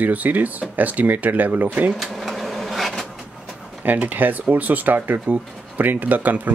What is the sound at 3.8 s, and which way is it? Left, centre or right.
Speech, right.